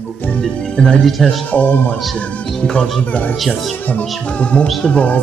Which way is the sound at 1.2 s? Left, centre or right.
Left.